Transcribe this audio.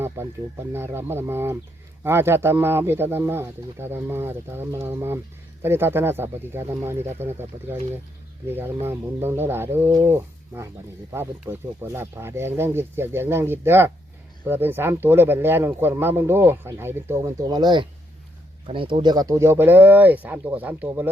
ปัญจุปันนารัมมะมาอาชาตมาเปตตมาตยิตาตมาตตามามาตนิทัตนะสัพปติกาตมานิทัตนะสัพปติกานิปติกาตมาหมุนเบิ่งเด้อล่ะเด้อมาบัดนี้สิพาเพิ่นเปิดโชคเปิดลาภผ้าแดงแรงฤทธิ์เสียกแดงแรงฤทธิ์เด้อเปิดเป็นสามตัวเลยบัดแลนมันควรมาเบิ่งดูคันให้เป็นตัวมันตัวมาเลย คันให้ตัวเดียวก็ตัวเดียวไปเลยสามตัวก็สามตัวไปเลย